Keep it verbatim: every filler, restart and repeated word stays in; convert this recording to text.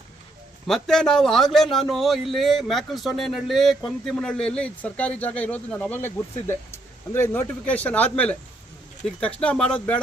ಮತ್ತೆ ನಾವು ಆಗಲೇ ನಾನು ಇಲ್ಲಿ ಮ್ಯಾಕಲ್ ಸೊನ್ನೆನಹಳ್ಳಿ, ಕೊಂತಿಮ್ಮನಹಳ್ಳಿಯಲ್ಲಿ ಸರ್ಕಾರಿ ಜಾಗ ಇರೋದು ನಾನು ಅವಾಗಲೇ ಗುರುತಿಸಿದ್ದೆ. ಅಂದರೆ ನೋಟಿಫಿಕೇಶನ್ ಆದಮೇಲೆ, ಈಗ ತಕ್ಷಣ ಮಾಡೋದು ಬೇಡ.